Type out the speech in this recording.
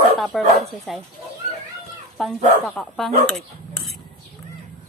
Sa Tupperware si Sai. Pansit kaka, pancake.